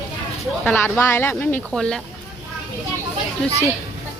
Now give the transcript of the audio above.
ตลาดวายแล้วไม่มีคนแล้ว ดูสิ